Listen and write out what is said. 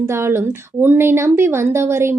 இருந்தாலும் உன்னை நம்பி வந்தவரை.